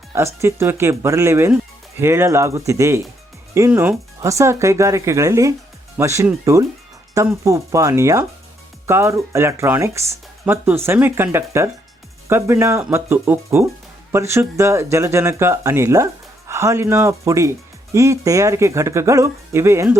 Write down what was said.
ಅಸ್ತಿತ್ವಕ್ಕೆ ಬರಲಿವೆ ಎಂದು ಹೇಳಲಾಗುತ್ತಿದೆ. ಇನ್ನು ಹೊಸ ಕೈಗಾರಿಕೆಗಳಲ್ಲಿ ಮಷಿನ್ ಟೂಲ್, ತಂಪು ಪಾನೀಯ, ಕಾರು ಎಲೆಕ್ಟ್ರಾನಿಕ್ಸ್ ಮತ್ತು ಸೆಮಿಕಂಡಕ್ಟರ್, ಕಬ್ಬಿಣ ಮತ್ತು ಉಕ್ಕು, ಪರಿಶುದ್ಧ ಜಲಜನಕ ಅನಿಲ, ಹಾಲಿನ ಪುಡಿ ಈ ತಯಾರಿಕೆ ಘಟಕಗಳು ಇವೆ ಎಂದು.